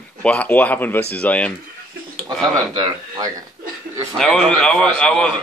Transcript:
What happened versus IM? What happened there? Like, I wasn't.